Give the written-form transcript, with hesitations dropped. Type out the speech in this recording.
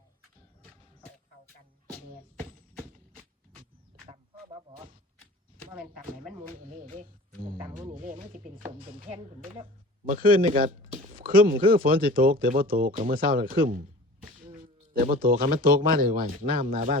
เข้ากันปลาแดกตำพ่อบ่บ่ ว่ามันตำให้มันหมุนเอเล่เด้ ตำหมุนเอเล่มันก็สิเป็นสมเป็นแท่นพุ่นเด้เนาะ เมื่อคืนนี่ก็ครึ้มคือฝนสิตกแต่บ่ตกก็มื้อเช้านี่ครึ้ม แต่บ่ตกคันมันตกมาได้ไว้น้ำหน้าบ้าน